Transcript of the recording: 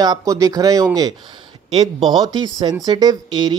आपको दिख रहे होंगे। एक बहुत ही सेंसिटिव एरिया।